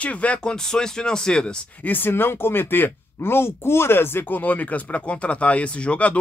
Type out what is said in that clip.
Tiver condições financeiras e se não cometer loucuras econômicas para contratar esse jogador,